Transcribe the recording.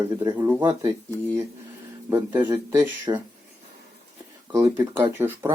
Відрегулювати, і бентежить те, що коли підкачуєш.